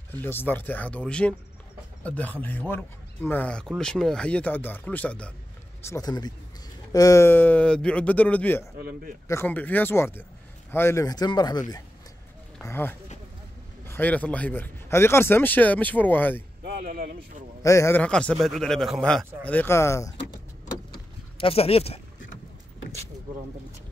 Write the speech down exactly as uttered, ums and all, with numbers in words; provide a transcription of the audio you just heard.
الصدر تاعها d'origine، الداخل هي والو، ما كلش ما حيه تاع الدار، كلش تاع الدار. صلاة النبي. أه تبيع وتبدل ولا تبيع؟ ولا نبيع. قال لكم بيع فيها سوارده. هاي اللي مهتم مرحبا به. هاي خيرة الله يبارك. هذه قرصة مش مش فروه هذه. لا لا لا لا مش فروه. اي هذه راها قرصة بعد تعود على بالكم. ها هذه قا افتح لي افتح.